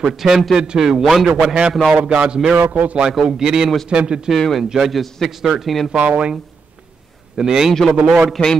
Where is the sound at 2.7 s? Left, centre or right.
Right.